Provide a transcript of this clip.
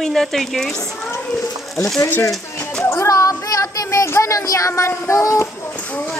Na third years. Ala, teacher. Grabe, Ate Megan, ang yaman mo.